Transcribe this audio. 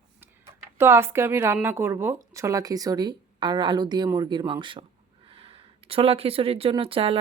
তো আজকে আমি রান্না করব ছোলা খিচুড়ি আর আলু দিয়ে মুরগির মাংস। ছোলা খিচুড়ির জন্য চাল।